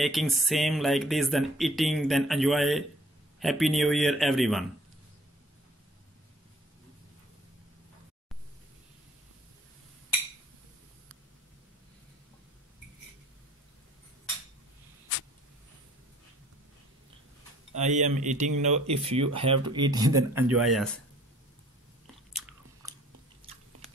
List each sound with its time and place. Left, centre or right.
0.0 s speech: centre
17.7 s speech: right; by 20.9 s centre
22.3 s chewing: centre